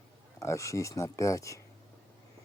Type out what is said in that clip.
А 6 на 5.